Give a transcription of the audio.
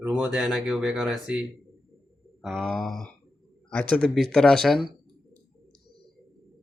রুমও দেয় না কেউ, বেকার আছি। ও, আচ্ছা, তো ভিতরে আসেন।